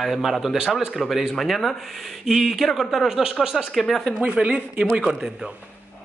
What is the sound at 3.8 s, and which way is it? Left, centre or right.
Speech, centre.